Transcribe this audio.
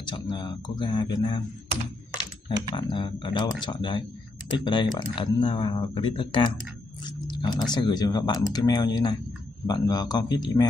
Chọn quốc gia Việt Nam nhé. Bạn ở đâu bạn chọn đấy, tích vào đây, bạn ấn vào create account. Đó, nó sẽ gửi cho bạn một cái mail như thế này, bạn vào confirm email.